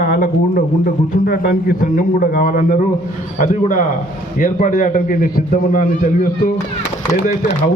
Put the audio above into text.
వాళ్ళకు గుండె కూర్చుండటానికి సంఘం కూడా కావాలన్నారు. అది కూడా ఏర్పాటు చేయడానికి నేను సిద్ధమున్నానని తెలియజేస్తూ, ఏదైతే.